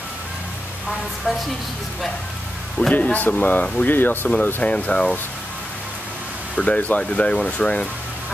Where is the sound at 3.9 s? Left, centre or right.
Left.